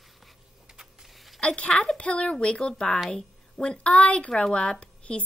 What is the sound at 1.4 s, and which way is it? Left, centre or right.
Speech, left.